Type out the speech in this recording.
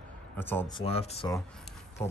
That's all that's left. So told